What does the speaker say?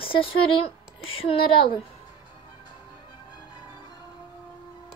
Size söyleyeyim, şunları alın.